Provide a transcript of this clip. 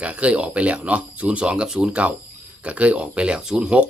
ก็เคยออกไปแล้วเนาะ02 กับ 09 ก็เคยออกไปแล้ว 06